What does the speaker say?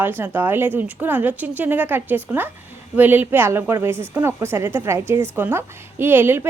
కావాల్సినంత ఆయిల్ అయితే ఉంచుకుని అందులో చిన్న చిన్నగా కట్ చేసుకున్న వెల్లుల్లిపాయ, అల్లం కూడా వేసేసుకుని ఒక్కసారి అయితే ఫ్రై చేసేసుకుందాం. ఈ వెల్లుల్లిపాయ.